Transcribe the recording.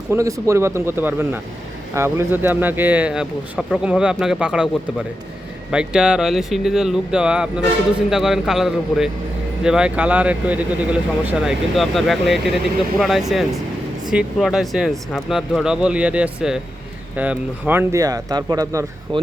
কোনো কিছু পরিবর্তন করতে পারবেন না। পুলিশ যদি আপনাকে সব রকমভাবে আপনাকে পাকড়াও করতে পারে। বাইকটা রয়্যাল এনফিল্ডের লুক দেওয়া, আপনারা শুধু চিন্তা করেন কালারের উপরে যে ভাই কালার একটু এদিক ওদিক হলে সমস্যা নাই, কিন্তু আপনার ব্যাকলাইটের এদিক দিয়ে পুরাটাই চেঞ্জ, সিট পুরাটাই চেঞ্জ, আপনার ডবল ইয়ে দিয়ে আসছে, হর্ন দেওয়া, তারপর আপনার।